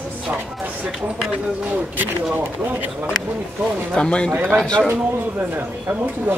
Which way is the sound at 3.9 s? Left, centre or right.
Left.